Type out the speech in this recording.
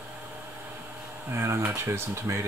And I'm going to choose intermediate.